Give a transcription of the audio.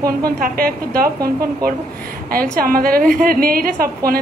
Phone phone থাকে একটু দাও, ফোন ফোন করবো। আমি বলছি আমাদের নেই রে, সব ফোনে।